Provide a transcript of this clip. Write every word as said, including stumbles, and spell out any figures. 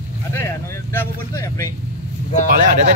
Ada ya, no, udah bubun tuh ya, Pri. Kepalanya ada tadi.